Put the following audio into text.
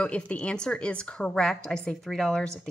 If the answer is correct, I save $3. If the